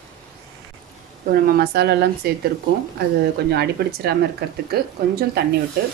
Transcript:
இப்போ நம்ம மசாலாலாம் சேர்த்துருக்கோம். அது கொஞ்சம் அடிப்பிடிச்சிடாமல் இருக்கிறதுக்கு கொஞ்சம் தண்ணி விட்டு.